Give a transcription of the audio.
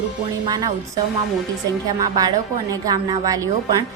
પૂર્ણિમાના ઉત્સવમાં મોટી સંખ્યામાં બાળકો અને ગામના વાલીઓ પણ.